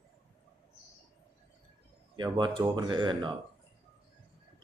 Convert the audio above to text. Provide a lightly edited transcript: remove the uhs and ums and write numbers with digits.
เดี๋ยวบอสโจเพิ่นก็เอิ้นดอก